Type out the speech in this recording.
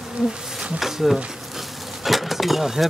Let's see how heavy.